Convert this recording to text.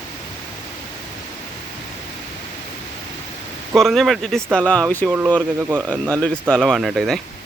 കുറഞ്ഞ ബഡ്ജറ്റിൽ സ്ഥലം ആവശ്യമുള്ളവർക്കൊക്കെ നല്ലൊരു സ്ഥലമാണ് കേട്ടോ ഇതേ.